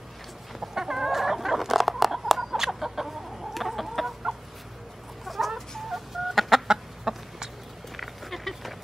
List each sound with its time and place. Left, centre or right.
0.6 s chicken: centre
5.2 s chicken: centre
6.7 s chicken: centre
8.0 s a sound: centre